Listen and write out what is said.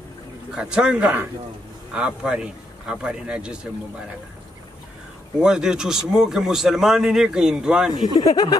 که څنګه؟ آفرین آفرین حاجي صاحب مبارک. اوس دې چشمو کې مسلمان نه که هندوان.